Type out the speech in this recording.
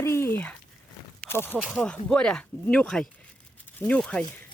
Хо-хо-хо. Боря, нюхай. Нюхай.